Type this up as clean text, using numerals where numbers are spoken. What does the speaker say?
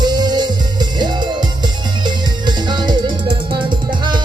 ไอ้นี่กับมันดา